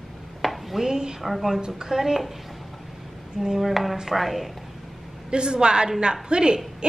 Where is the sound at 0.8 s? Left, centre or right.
Right.